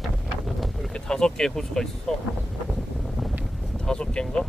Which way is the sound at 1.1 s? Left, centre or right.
Centre.